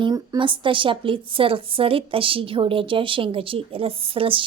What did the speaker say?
मस्त अशी आपली चरचरीत अशी घेवड्याच्या शेंगाची रसरशीत.